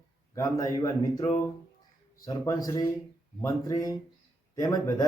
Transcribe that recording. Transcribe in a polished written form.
ગામના યુવાન મિત્રો, સરપંચશ્રી, મંત્રી તેમજ બધા.